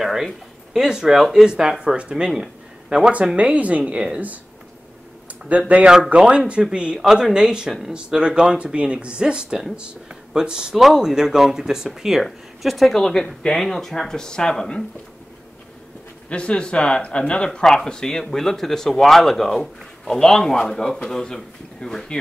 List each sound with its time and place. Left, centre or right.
0.0 s a sound: centre
0.7 s speech: centre
3.3 s speech: right
5.5 s speech: right
7.0 s speech: centre
12.2 s speech: centre
12.9 s speech: centre
16.3 s speech: left